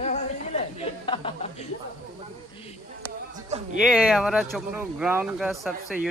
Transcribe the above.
ये है हमारा चोकनू ग्राउंड का सबसे।